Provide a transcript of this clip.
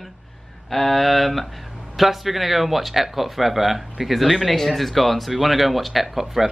Plus we're going to go and watch Epcot Forever because Illuminations is gone, so we want to go and watch Epcot Forever.